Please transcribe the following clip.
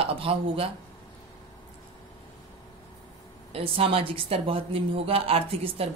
अभाव होगा, सामाजिक स्तर बहुत निम्न होगा, आर्थिक स्तर।